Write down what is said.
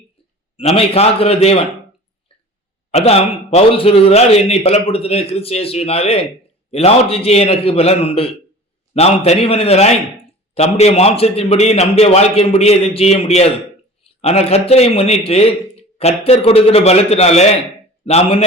நம்மை காக்கிற தேவன். அதான் பவுல் சொல்கிறார், என்னை பலப்படுத்துகிற கிறிஸ்து இயேசுவினாலே எல்லாவற்றையும் செய்ய எனக்கு பலன் உண்டு. நாம் தனி மனிதனாய் தம்முடைய மாம்சத்தின்படி நம்முடைய வாழ்க்கையின்படி எதுவும் செய்ய முடியாது. ஆனால் கர்த்தரை முன்னிட்டு கர்த்தர் கொடுக்கிற பலத்தினால நாம் முன்னே.